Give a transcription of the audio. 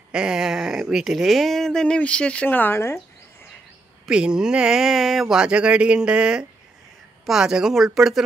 വീട്ടിലെ തന്നെ വിശേഷങ്ങളാണ്. പിന്നെ പാചകടിയുണ്ട്, പാചകം ഉൾപ്പെടുത്തണം.